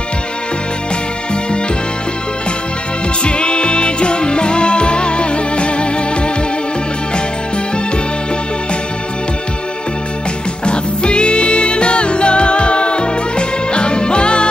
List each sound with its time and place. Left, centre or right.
3.3 s music: left
10.6 s music: left